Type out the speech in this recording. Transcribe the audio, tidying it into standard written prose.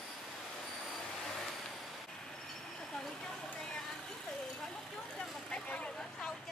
Từ từ cho người ta ăn trước thì phải hút trước cho mình phải sau.